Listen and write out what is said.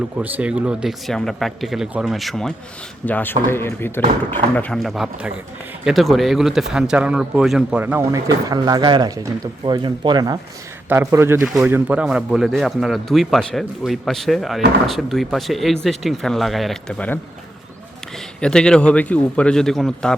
করছে, এগুলো দেখছি আমরা প্র্যাকটিক্যালি গরমের সময়, যা আসলে এর ভিতরে একটু ঠান্ডা ঠান্ডা ভাব থাকে। এতে করে এগুলোতে ফ্যান চালানোর প্রয়োজন পড়ে না। অনেকেই ফ্যান লাগায় রাখে কিন্তু প্রয়োজন পড়ে না। তারপরেও যদি প্রয়োজন পড়ে আমরা বলে দিই, আপনারা দুই পাশে, ওই পাশে আর এই পাশে, দুই পাশে এক্সিস্টিং ফ্যান লাগায় রাখতে পারেন। এতে করে হবে কি, উপরে যদি কোনো তাপ